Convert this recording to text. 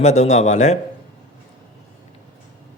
ပါတ်3ကဘာလဲ။